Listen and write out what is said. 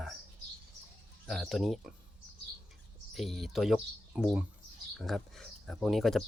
ตัวนี้ ไอตัวยกบูม นะครับพวกนี้ก็จะ